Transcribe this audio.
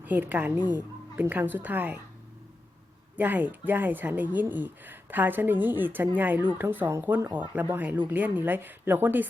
เหตุการณ์นี้เป็นครั้งสุดท้าย อย่าให้ฉันได้ยินอีก ถ้าฉันได้ยินอีกฉันย้ายลูกทั้งสองคนออก แล้วบ่ให้ลูกเรียนนี่เลย แล้วคนที่